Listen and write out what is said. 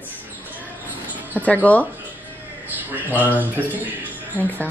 What's our goal? 150? I think so.